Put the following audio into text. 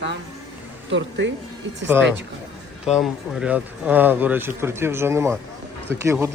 Там торти і тістечка. Там ряд. А, до речі, тортів вже нема. В такі години.